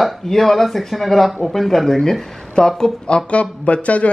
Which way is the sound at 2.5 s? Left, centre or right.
Centre.